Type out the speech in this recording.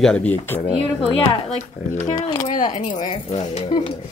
Got to be a beautiful, yeah. Like, you can't really wear that anywhere. Right.